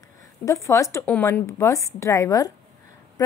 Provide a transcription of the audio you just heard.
The first woman bus driver.